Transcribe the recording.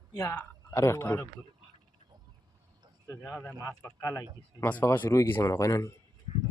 ইয়া। আরো একটা। আরো ঘুরে। তো দেখা যায় মাছ পাক্কা লাগি গেছে। মাছ পাওয়া শুরু হয়ে গেছে মনে হয় না নি?